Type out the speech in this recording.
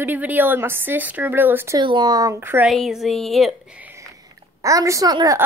Video with my sister, but it was too long, crazy. I'm just not gonna